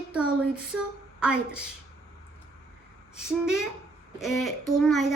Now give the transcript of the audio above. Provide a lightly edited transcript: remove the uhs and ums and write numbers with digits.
Doğal uydusu Ay'dır. Şimdi Dolunay'dan.